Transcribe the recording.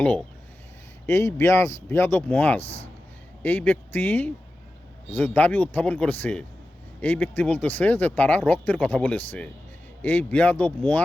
এই বিয়াদব মুয়াজ, এই ব্যক্তি যে দাবি উত্থাপন করেছে, এই ব্যক্তি বলতেছে যে তারা রক্তের কথা বলেছে। এই বিয়াদব।